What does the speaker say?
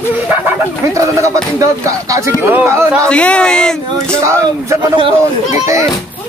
Mientras na nagapatindog, sige, kaon. Sige, win. Kaon sa manok to, spaghetti.